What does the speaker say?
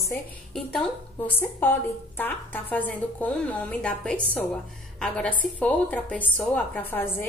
Então, você pode, tá? Tá fazendo com o nome da pessoa. Agora, se for outra pessoa pra fazer,